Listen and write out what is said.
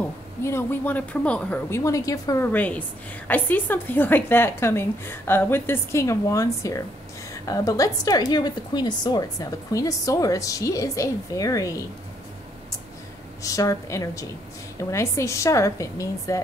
You know, we want to promote her. We want to give her a raise. I see something like that coming with this King of Wands here. But let's start here with the Queen of Swords. Now, the Queen of Swords, she is a very sharp energy. And when I say sharp, it means that